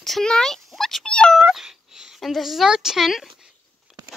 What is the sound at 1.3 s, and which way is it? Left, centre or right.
Cat, centre.